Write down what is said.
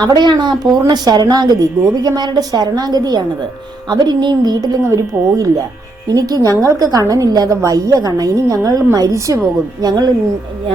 അവിടെയാണ് ആ പൂർണ്ണ ശരണാഗതി, ഗോപികമാരുടെ ശരണാഗതിയാണത്. അവരിനിയും വീട്ടിലെങ്ങും അവർ പോകില്ല. ഞങ്ങൾക്ക് കണ്ണനില്ലാതെ വയ്യ കണ്ണ, ഇനി ഞങ്ങൾ മരിച്ചു പോകും, ഞങ്ങൾ.